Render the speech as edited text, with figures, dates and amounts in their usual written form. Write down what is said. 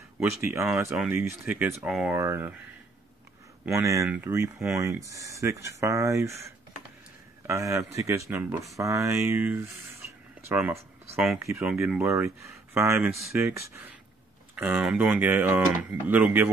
Which the odds on these tickets are 1 in 3.65. I have tickets number 5. Sorry, my phone keeps on getting blurry. 5 and 6. I'm doing a little giveaway.